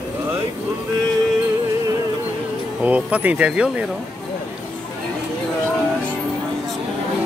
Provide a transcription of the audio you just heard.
Opa, tem até violeiro, ó.